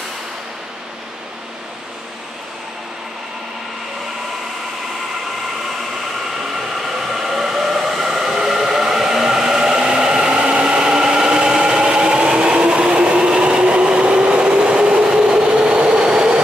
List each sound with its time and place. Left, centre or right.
6.5 s train: centre
9.8 s vehicle: right
10.3 s a sound: right